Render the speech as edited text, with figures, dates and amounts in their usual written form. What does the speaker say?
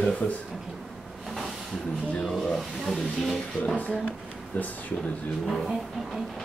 First. Okay. This is zero, put the zero first. Just show the zero. Okay.